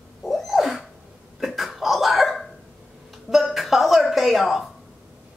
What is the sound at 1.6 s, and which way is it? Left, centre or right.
Cough, centre.